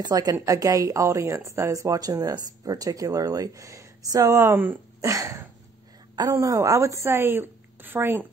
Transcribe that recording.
It's like a gay audience that is watching this particularly. So, I don't know. I would say Frank.